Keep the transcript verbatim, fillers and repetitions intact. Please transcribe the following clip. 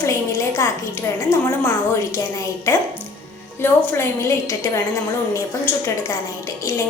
ഫ്ലെയിമിലേക്ക് ആക്കിയിട്ട് വേണം നമ്മൾ മാവ് ഒഴിക്കാനായിട്ട്. ലോ ഫ്ലെയിമിൽ ഇട്ടിട്ട് വേണം നമ്മൾ ഉണ്ണിയപ്പം ചുട്ടെടുക്കാനായിട്ട്. ഇല്ലെങ്കിൽ.